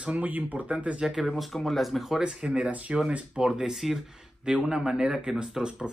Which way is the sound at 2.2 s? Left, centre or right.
Right.